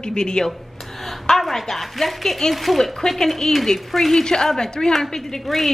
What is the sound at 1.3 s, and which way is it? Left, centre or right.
Speech, centre.